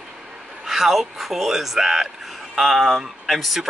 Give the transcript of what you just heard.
How cool is that? I'm super